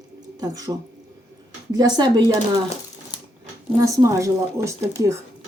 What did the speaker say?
Так що для себе я насмажила ось таких.